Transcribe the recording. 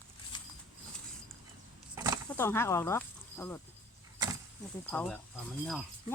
ก็ต้องหักออกหรอกเอารถเอาไปเผา ว่ามันเนาะ